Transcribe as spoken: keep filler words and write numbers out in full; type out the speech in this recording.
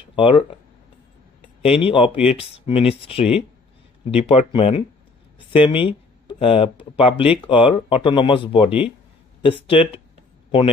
Or any of its ministry, department, semi public or autonomous body, state.